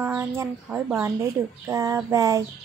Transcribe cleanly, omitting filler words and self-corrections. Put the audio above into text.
nhanh khỏi bệnh để được về.